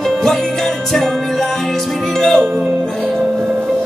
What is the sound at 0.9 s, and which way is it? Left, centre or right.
Music, centre.